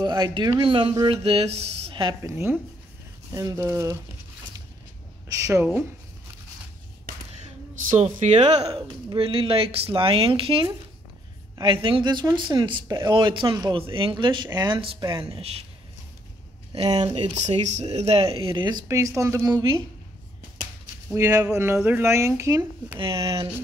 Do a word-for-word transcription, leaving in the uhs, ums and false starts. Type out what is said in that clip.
I do remember this happening in the show. Sophia really likes Lion King. I think this one's in Sp- oh, it's on both English and Spanish. And it says that it is based on the movie. We have another Lion King, and